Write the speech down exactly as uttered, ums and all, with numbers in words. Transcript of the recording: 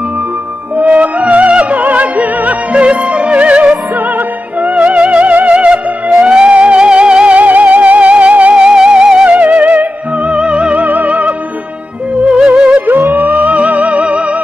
Куда навек ты скрылся от меня? Куда?